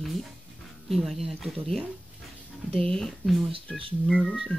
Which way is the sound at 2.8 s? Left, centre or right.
Centre.